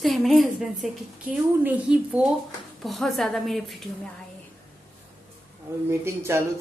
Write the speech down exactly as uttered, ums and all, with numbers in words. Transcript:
तो है मेरे हस्बैंड से कि क्यों नहीं वो बहुत ज़्यादा मेरे वीडियो में आए। अभी मीटिंग चालू।